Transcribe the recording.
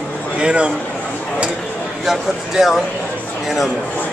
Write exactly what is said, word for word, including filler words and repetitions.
And um, you gotta put it down, and um.